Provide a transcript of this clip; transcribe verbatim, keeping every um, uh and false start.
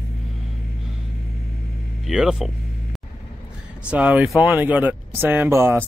Beautiful. So we finally got it sandblasted.